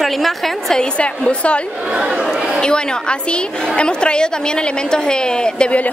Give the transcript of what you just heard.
La imagen se dice Busol. Y bueno, así hemos traído también elementos de biología.